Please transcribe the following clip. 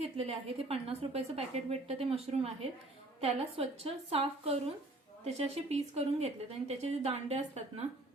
घेतलेले आहेत. हे 50 रुपयाचं पॅकेट भेटतं, ते मशरूम आहेत. त्याला स्वच्छ साफ करून त्याचे असे पीस करून घेतलेत आणि त्याचे जे दांडे असतात ना.